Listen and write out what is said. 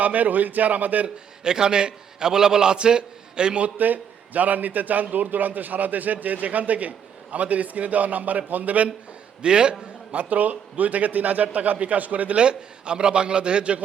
দামের wheel chair আমাদের এখানে অ্যাভেলেবল আছে এই মুহূর্তে। যারা নিতে চান দূর দূরান্তে সারা দেশের যে যেখান থেকেই আমাদের স্ক্রিনে দেওয়া নাম্বারে ফোন দেবেন, দিয়ে মাত্র 2 থেকে 3 হাজার টাকা বিকাশ করে দিলে আমরা বাংলাদেশের যে